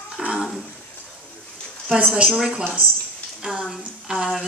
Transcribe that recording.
By special request, I